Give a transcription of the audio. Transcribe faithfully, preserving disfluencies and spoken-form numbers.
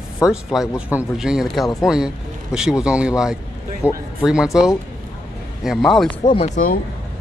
First flight was from Virginia to California, but she was only like four, three months old. And Molly's four months old.